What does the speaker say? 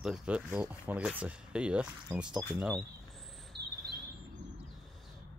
This bit, but when I get to here, I'm stopping now.